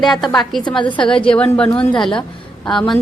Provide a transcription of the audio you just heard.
आता बाकीचं माझं सगळं जेवण बनवून झालं.